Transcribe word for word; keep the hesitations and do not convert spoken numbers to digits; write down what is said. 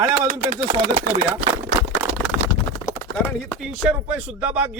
टाळ्या वाजून त्यांचं स्वागत करूया, कारण ही तीनशे रुपये सुद्धा बाग.